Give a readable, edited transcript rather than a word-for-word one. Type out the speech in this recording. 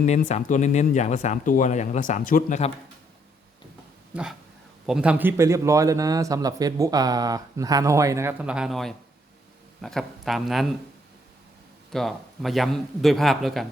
น้นๆ3ตัวเน้นๆอย่างละ3ตัวอย่างละ3ชุดนะครับ ผมทำคลิปไปเรียบร้อยแล้วนะสำหรับ Facebook ฮานอยนะครับสำหรับฮานอย นะครับ ตามนั้น ก็มาย้ำด้วยภาพแล้วกัน